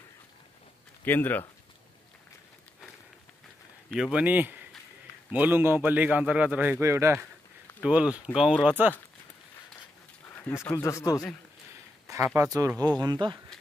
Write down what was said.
केन्द्र। यो पनि मोलुङ गाउँपालिका अन्तर्गत रहेको एउटा टोल गाउँ रहेछ। स्कुल जस्तो थापाचोर हो हुन त।